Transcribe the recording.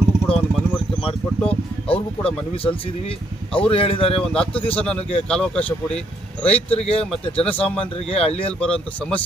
ಕೂಡ ಒಂದು ಮನವರಿಕೆ ಮಾಡಿಕೊಟ್ಟು ಅವ್ರಿಗೂ ಕೂಡ ಮನವಿ ಸಲ್ಲಿಸಿದ್ದೀವಿ. ಅವರು ಹೇಳಿದ್ದಾರೆ, ಒಂದು 10 ದಿವಸ ನನಗೆ ಕಾಲಾವಕಾಶ ಕೊಡಿ, ರೈತರಿಗೆ ಮತ್ತು ಜನಸಾಮಾನ್ಯರಿಗೆ ಹಳ್ಳಿಯಲ್ಲಿ ಬರುವಂಥ ಸಮಸ್ಯೆ.